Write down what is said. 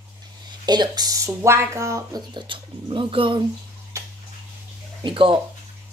It looks swagger. Look at the Tottenham logo. You got.